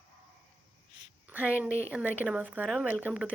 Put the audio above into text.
Hi అండి, అందరికీ నమస్కారం. Welcome to.